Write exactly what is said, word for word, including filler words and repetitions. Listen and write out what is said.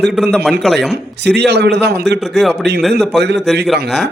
வந்துகிட்டு இருந்த மண்கலயம் சிறிய அளவில் தான் வந்துகிட்டு இருக்கு அப்படின்னு இந்த பகுதியில் தெரிவிக்கிறாங்க.